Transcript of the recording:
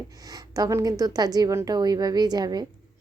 তখন কিন্তু তার জীবনটা ওইভাবেই যাবে।